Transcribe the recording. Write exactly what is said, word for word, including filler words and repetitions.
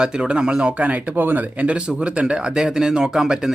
ത്തിലൂടെ നമ്മൾ നോക്കാനായിട്ട് പോകുന്നത്. എന്റെ ഒരു സുഹൃത്തുണ്ട്, അദ്ദേഹത്തിന് നോക്കാൻ പറ്റുന്നില്ല.